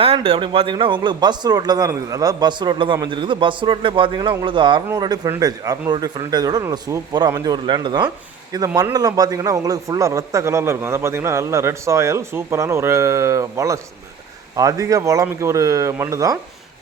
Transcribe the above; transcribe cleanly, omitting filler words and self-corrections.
Land அப்படின்னு பார்த்தீங்கன்னா உங்களுக்கு பஸ் ரோட்டில் தான் இருக்குது. அதாவது பஸ் ரோட்டில் தான் அமைஞ்சிருக்குது. பஸ் ரோட்லேயே பார்த்தீங்கன்னா உங்களுக்கு 600 அடி ஃப்ரண்டேஜ், 600 அடி ஃப்ரண்டேஜோட நல்ல சூப்பராக அமைஞ்ச ஒரு லேண்டு தான். இந்த மண்ணெல்லாம் பார்த்தீங்கன்னா உங்களுக்கு ஃபுல்லாக ரத்த கலரில் இருக்கும். அதை பார்த்தீங்கன்னா நல்ல ரெட் சாயல், சூப்பரான ஒரு அதிக வளமிக்க ஒரு மண் தான்.